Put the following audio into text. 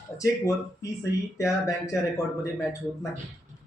चेकवर ती सही त्या बँकच्या रेकॉर्डमध्ये मॅच होत नाही.